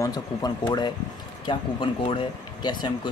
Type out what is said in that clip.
कौन सा coupon code है, क्या कूपन कोड है, कैसे हमको।